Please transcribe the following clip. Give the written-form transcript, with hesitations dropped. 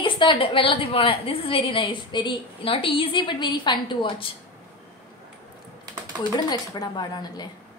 ഇഷ്ടമായിട്ട് വെള്ളത്തിൽ പോണ. This is very nice, very not easy but very fun to watch. ഓ, ഇവിടെ നിന്ന് രക്ഷപ്പെടാൻ പാടാണല്ലേ.